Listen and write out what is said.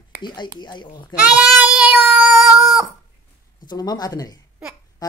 E I E I O. Chungno mam atne re.